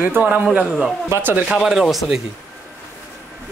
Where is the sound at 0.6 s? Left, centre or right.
Centre.